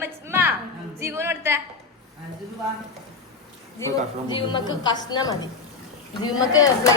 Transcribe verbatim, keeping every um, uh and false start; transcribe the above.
ജീവനോടുത്തേ. ജീവമ്മക്ക് കഷ്ണം മതി. ജീവമ്മക്ക്.